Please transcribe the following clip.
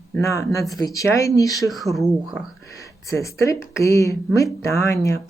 На надзвичайніших рухах. Це стрибки, метання,